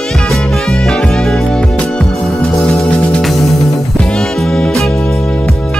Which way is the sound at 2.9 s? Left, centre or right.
Centre.